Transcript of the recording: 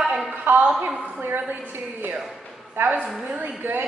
And call him clearly to you. That was really good.